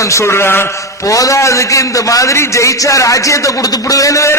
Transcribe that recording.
சொல்றான். போதாதுக்கு இந்த மாதிரி ஜெயிச்சா ராஜ்யத்தை கொடுத்து விடுவேன்னு வேற.